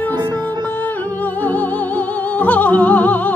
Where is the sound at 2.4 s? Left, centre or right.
Centre.